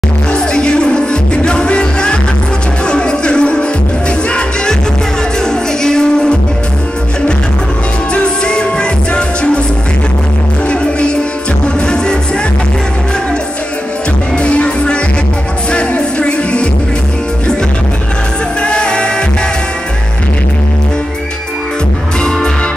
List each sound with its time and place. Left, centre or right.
0.3 s music: centre
5.5 s music: centre
8.1 s music: centre
10.7 s music: left
14.4 s music: left
18.6 s music: centre